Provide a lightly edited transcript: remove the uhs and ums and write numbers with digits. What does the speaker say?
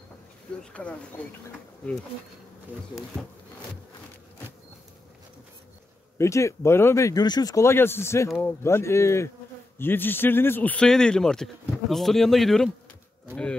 Göz kararı koyduk. Evet. Peki Bayram Bey, görüşürüz. Kolay gelsin size. Sağ ol, Ben yetiştirdiğiniz ustaya değilim artık. Ustanın yanına gidiyorum.